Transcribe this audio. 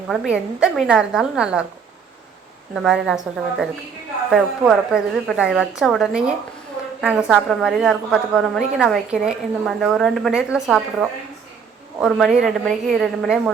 குழம்பு எந்த மீனாக இருந்தாலும் நல்லாயிருக்கும். இந்த மாதிரி நான் சொல்கிற மாதிரி இருக்குது. இப்போ உப்பு வரப்போ எதுவுமே இப்போ நான் வச்ச உடனேயே நாங்கள் சாப்பிட்ற மாதிரி தான் இருக்கும். 10-11 மணிக்கு நான் வைக்கிறேன். இந்த மாதிரி ஒரு 2 மணி நேரத்தில் சாப்பிட்றோம். 1 மணி 2 மணிக்கு 2 மணி நேரம் 3.